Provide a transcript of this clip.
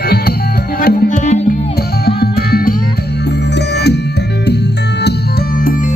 (no speech)